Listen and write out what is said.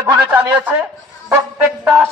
গুলি চালিয়েছে। প্রত্যেকটা।